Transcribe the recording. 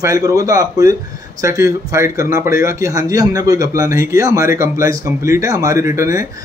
File करोगे तो आपको ये सर्टिफाइड करना पड़ेगा कि हाँ जी हमने कोई घपला नहीं किया, हमारे कंप्लाइंस कंप्लीट है, हमारी रिटर्न है।